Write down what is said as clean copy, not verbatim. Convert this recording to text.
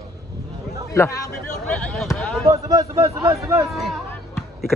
Lah. Ubos, ubos, ubos, ubos, ubos. Di.